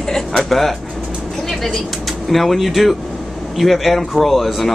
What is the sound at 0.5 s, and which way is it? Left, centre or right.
A man's voice, centre.